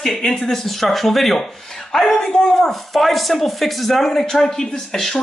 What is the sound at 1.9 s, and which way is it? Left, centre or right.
Speech, centre.